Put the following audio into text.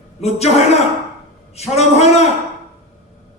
লজ্জা হয় না? শরম হয় না?